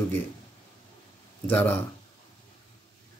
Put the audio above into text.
যুগে যারা।